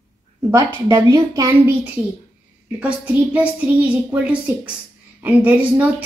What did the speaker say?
But W can be 3 because 3 plus 3 is equal to 6 and there is no